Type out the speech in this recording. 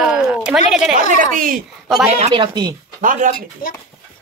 Monday देने। बात नहीं करती। मैं यहाँ पे रखती। बाहर रख।